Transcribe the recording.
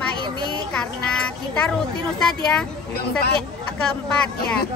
Ini karena kita rutin Ustadz ya, setiap keempat ya.